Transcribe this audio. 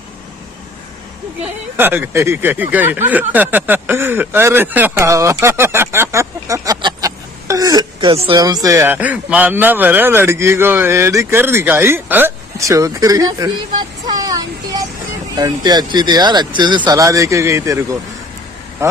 गई गई गई. अरे कसम से यार, मानना पड़ा लड़की को, एडी कर दिखाई छोकरी. नसीब अच्छा है, आंटी अच्छी थी. आंटी अच्छी थी यार, अच्छे से सलाह दे के गई तेरे को.